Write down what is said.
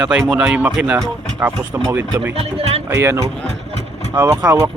Pinatay muna yung makina, tapos tumawid kami. Ayan oh. Hawak-hawak.